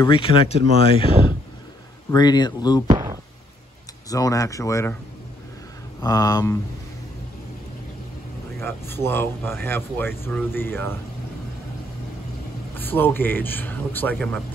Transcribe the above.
Reconnected my Radiant Loop zone actuator. I got flow about halfway through the flow gauge. Looks like I'm at